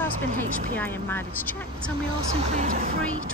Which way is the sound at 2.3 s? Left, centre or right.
Right.